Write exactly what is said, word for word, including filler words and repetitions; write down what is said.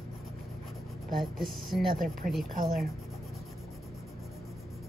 But this is another pretty color.